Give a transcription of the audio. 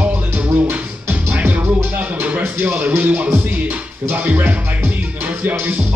All in the ruins. I ain't gonna ruin nothing for the rest of y'all that really want to see it, because I be rapping like it's easy, and the rest of y'all get.